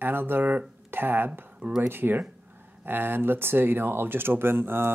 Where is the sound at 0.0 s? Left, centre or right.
Right.